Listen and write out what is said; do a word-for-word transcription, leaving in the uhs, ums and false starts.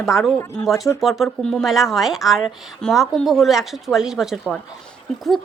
বারো বছর পর পর কুম্ভ মেলা হয়, আর মহাকুম্ভ হলো একশো চুয়াল্লিশ বছর পর। খুব।